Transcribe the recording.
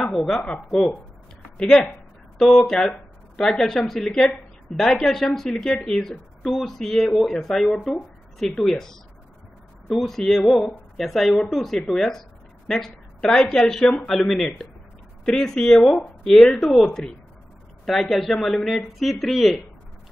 होगा आपको, ठीक है। तो tricalcium silicate, dicalcium silicate is 2CaO SiO2 C2S, 2CaO SiO2 C2S. Next tricalcium aluminate 3CaO Al2O3, tricalcium aluminate C3A.